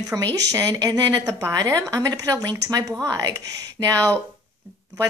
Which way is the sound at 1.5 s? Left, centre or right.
Right.